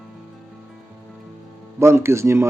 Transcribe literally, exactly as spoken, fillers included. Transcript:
Банки знімаю.